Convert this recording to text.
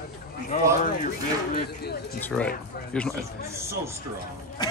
That's right. Here's my. So strong.